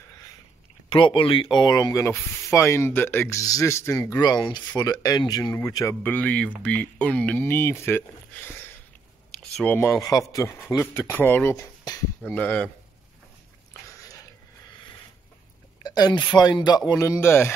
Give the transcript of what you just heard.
properly, or I'm gonna find the existing ground for the engine, which I believe be underneath it. So I might have to lift the car up and find that one in there.